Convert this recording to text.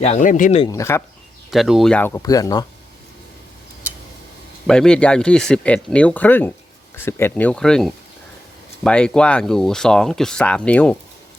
อย่างเล่มที่1นะครับ จะดูยาวกว่าเพื่อนเนาะ ใบมีดยาวอยู่ที่ 11 นิ้วครึ่ง 11 นิ้วครึ่ง ใบกว้างอยู่ 2.3 นิ้ว